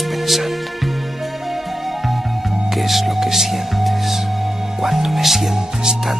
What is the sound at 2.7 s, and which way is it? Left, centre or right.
Music, centre.